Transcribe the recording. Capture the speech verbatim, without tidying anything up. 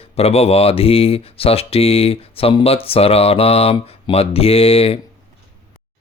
பிரபவாதி சஷ்டி சம்பத்சராணாம் மத்தியே.